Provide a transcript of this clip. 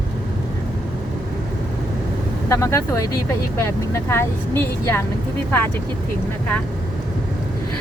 แต่มันก็สวยดีไปอีกแบบหนึ่งนะคะ นี่อีกอย่างหนึ่งที่พี่พาจะคิดถึงนะคะ